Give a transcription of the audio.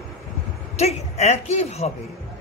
ঠিক একইভাবে।